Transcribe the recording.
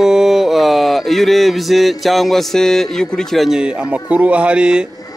Iyo urebye cyangwa se iyo ukurikiranye amakuru ahari.